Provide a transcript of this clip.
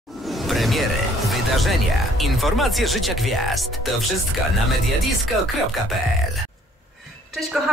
Premiery, wydarzenia, informacje życia gwiazd. To wszystko na mediadisco.pl. Cześć kochani.